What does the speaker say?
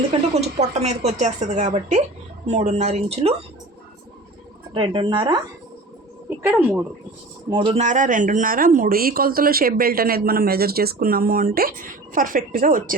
ఎందుకంటే కొంచెం పొట్ట మీదకి వచ్చేస్తుంది కాబట్టి 3.5 ఇంచులు, 2.5, ఇక్కడ 3, 3.5, 2.5, 3. ఈ కొలతలో షేప్ బెల్ట్ అనేది మనం మెజర్ చేసుకున్నాము అంటే పర్ఫెక్ట్గా వచ్చేస్తుంది.